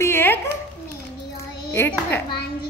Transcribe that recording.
एक एक। भगवान जी।